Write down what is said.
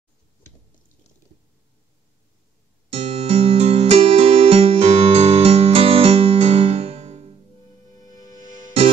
(no speech)